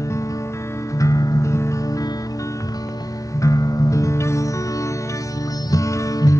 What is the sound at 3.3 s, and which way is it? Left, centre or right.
Music, left.